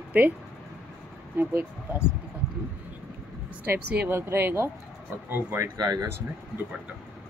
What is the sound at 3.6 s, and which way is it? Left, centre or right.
Speech, right.